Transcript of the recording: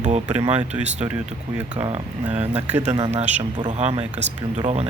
Бо приймають ту історію таку, яка накидана нашими ворогами, яка сплюндрована.